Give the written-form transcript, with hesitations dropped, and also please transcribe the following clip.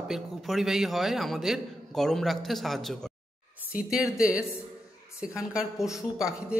তাপের কুপরিবাহী হয়, আমাদের গরম রাখতে সাহায্য করে। শীতের দেশ, সেখানকার পশু পাখিদের।